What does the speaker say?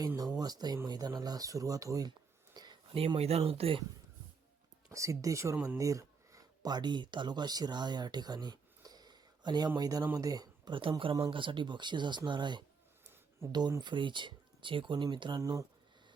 9 वाजता हे मैदानाला सुरुवात होईल आणि हे मैदान होते सिद्धेश्वर मंदिर, पाडी, तालुका शिराळा या ठिकाणी. आणि या मैदानामध्ये प्रथम क्रमांकासाठी बक्षीस असणार आहे दोन फ्रीज. जे कोणी मित्रांनो.